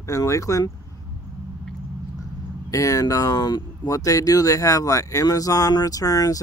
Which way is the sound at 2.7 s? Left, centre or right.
Left.